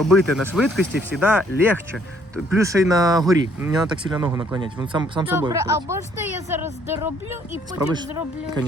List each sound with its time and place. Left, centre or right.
0.0 s speech: centre